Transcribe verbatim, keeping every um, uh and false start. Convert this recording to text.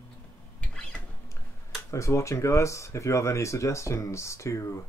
Thanks for watching, guys. If you have any suggestions to